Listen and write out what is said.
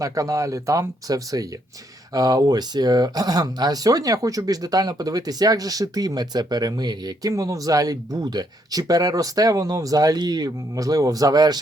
На каналі, там це все є. Ось. А сьогодні я хочу більш детально подивитися, як же ж ітиме це перемир'я, яким воно взагалі буде, чи переросте воно взагалі, можливо, в завершення.